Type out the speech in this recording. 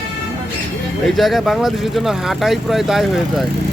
এই জায়গায় বাংলাদেশের জন্য হাঁটাই প্রায় দায় হয়ে যায়।